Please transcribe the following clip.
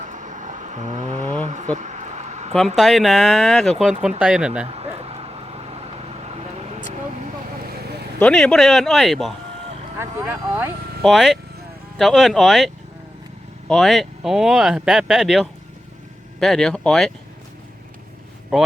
อ๋อก็ ความไต้นะกับคนไต้นั่นนะ ตัวนี้บ่ได้เอิ้นอ้อยบ่ อันที่ละอ้อย อ้อย เจ้าเอิ้นอ้อย อ้อยโอ้แปะแปะเดี๋ยว แปะเดี๋ยวอ้อย